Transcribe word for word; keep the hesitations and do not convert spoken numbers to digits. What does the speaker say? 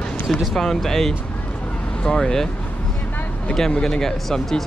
So we just found a Ferrari here. Again, we're gonna get some details.